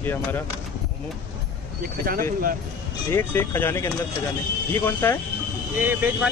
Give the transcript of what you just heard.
ये हमारा मोमो, ये खजाना खुल रहा है, एक से एक खजाने के अंदर खजाने। ये कौन सा है? ये वेज वाले।